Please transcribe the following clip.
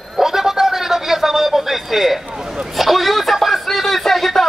У депутати від об'єднаної опозиції. Цькуються, переслідуються агітатори.